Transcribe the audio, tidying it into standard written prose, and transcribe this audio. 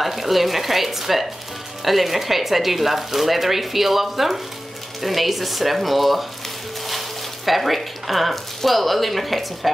Like Illumicrates, but Illumicrates, I do love the leathery feel of them. And these are sort of more fabric. Well, Illumicrates are